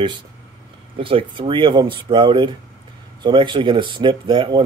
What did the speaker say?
There's looks like 3 of them sprouted. So I'm actually going to snip that one.